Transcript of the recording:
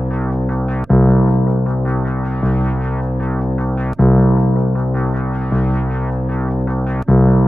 (no speech)